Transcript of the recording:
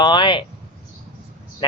อย